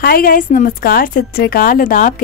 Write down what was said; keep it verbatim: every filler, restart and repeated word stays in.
Hi guys, नमस्कार, सत श्री अकाल, आदाब।